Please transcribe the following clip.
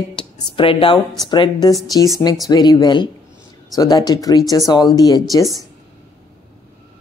Spread this cheese mix very well so that it reaches all the edges.